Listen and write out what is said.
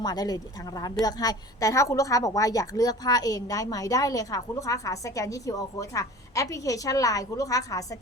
มาได้เลยเดี๋ยวทางร้านเลือกให้ แต่ถ้าคุณลูกค้าบอกว่าอยากเลือกผ้าเองได้ไหมได้เลยค่ะ คุณลูกค้าขาสแกนที่ QR code ค่ะแอปพลิเคชัน Line คุณลูกค้าขาสแก